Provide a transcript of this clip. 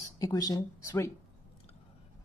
Equation 3.